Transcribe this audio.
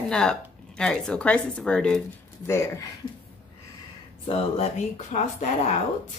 Up. All right, so crisis averted there. So let me cross that out.